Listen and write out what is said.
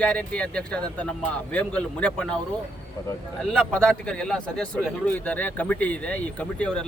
Guarantee ಅಧ್ಯಕ್ಷರಾದಂಥ ನಮ್ಮ ವೇಮಗಲ್ ಮುನಿಯಪ್ಪನವರು, ಎಲ್ಲ ಪದಾಧಿಕಾರಿ, ಎಲ್ಲ ಸದಸ್ಯರು ಎಲ್ಲರೂ ಇದ್ದಾರೆ. ಕಮಿಟಿ ಇದೆ. ಈ ಕಮಿಟಿಯವರೆಲ್ಲ.